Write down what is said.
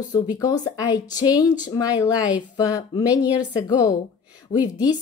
So because I changed my life many years ago with this.